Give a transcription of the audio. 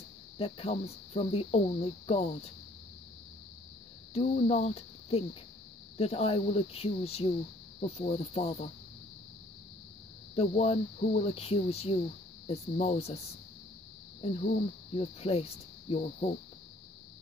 that comes from the only God. Do not think that I will accuse you before the Father. The one who will accuse you is Moses, in whom you have placed your hope.